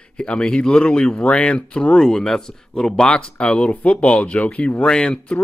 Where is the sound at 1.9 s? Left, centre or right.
Centre; by 4.8 s left.